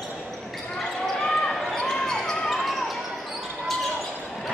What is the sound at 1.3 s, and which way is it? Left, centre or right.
Basketball bounce, centre.